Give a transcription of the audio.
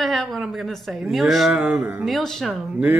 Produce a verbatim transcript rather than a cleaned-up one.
Have what I'm going to say. Neil Yeah, I know. Neil Schon. Neil.